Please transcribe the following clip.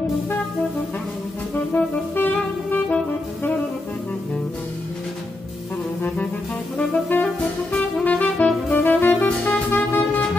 (no speech)